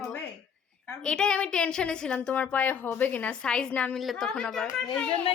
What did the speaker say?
এটাই আমি টেনশনে ছিলাম, তোমার পায়ে হবে কিনা, সাইজ না মিললে তখন আবার। এই জন্য।